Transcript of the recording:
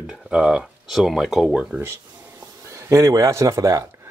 Some of my coworkers. Anyway, that's enough of that.